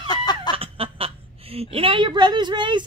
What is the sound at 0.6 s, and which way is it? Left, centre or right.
Speech, right.